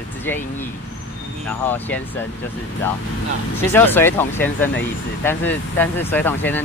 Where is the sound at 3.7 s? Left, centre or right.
Centre.